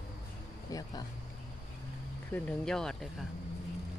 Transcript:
เนี่ยค่ะ ขึ้นถึงยอดเลยค่ะ